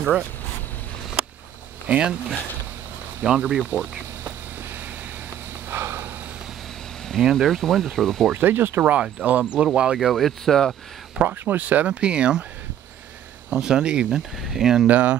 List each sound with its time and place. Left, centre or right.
1.9 s speech: centre
3.3 s speech: centre
5.7 s snort: right
7.1 s speech: centre
8.3 s speech: right
8.8 s speech: right
9.9 s speech: centre
11.2 s speech: right; by 12.4 s centre
13.5 s speech: centre
14.9 s speech: right